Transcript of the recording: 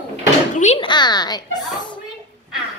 Green eyes. Green.